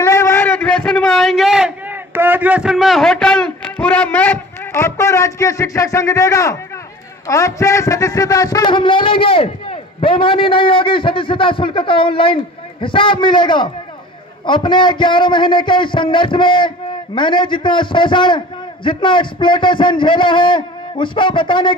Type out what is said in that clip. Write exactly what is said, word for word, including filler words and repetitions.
अगले बार अधिवेशन में आएंगे तो अधिवेशन में होटल पूरा मैप आपको राजकीय शिक्षक संघ देगा। आपसे सदस्यता शुल्क हम ले लेंगे, बेईमानी नहीं होगी, सदस्यता शुल्क का ऑनलाइन हिसाब मिलेगा। अपने ग्यारह महीने के इस संघर्ष में मैंने जितना शोषण, जितना एक्सप्लोइटेशन झेला है, उसको बताने।